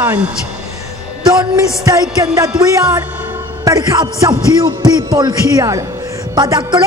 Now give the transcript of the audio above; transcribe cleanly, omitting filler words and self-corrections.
Don't mistake that we are perhaps a few people here, but across